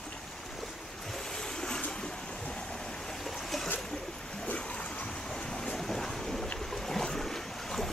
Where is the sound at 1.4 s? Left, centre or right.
Centre.